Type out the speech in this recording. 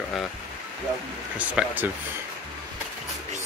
Got a prospective.